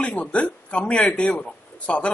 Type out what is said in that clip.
வந்து கம்மியாயிட்டே வரும். ஸோ அதை